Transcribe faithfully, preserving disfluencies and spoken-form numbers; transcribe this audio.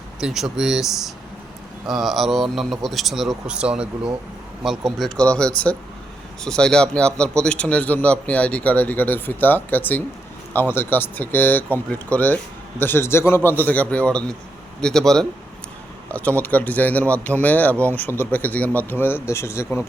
তিনশো পিস, আরও অন্যান্য প্রতিষ্ঠানেরও খুচরা অনেকগুলো মাল কমপ্লিট করা হয়েছে। সো চাইলে আপনি আপনার প্রতিষ্ঠানের জন্য আপনি ID card, ID কার্ডের ফিতা, ক্যাচিং আমাদের কাছ থেকে কমপ্লিট করে দেশের যে কোনো প্রান্ত থেকে আপনি অর্ডার দিতে পারেন। চমৎকার ডিজাইনের মাধ্যমে এবং সুন্দর প্যাকেজিংয়ের মাধ্যমে দেশের যে কোনো।